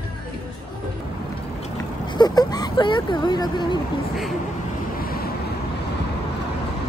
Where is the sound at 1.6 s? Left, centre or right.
Centre.